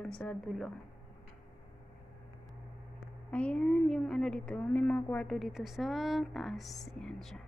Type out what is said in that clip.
Sa dulo. Ayan, yung ano dito, may mga kwarto dito sa taas. Ayan siya.